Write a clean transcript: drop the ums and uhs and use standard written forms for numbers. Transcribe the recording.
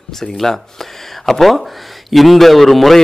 சரிங்களா? அப்போது இந்த ஒரு முறை.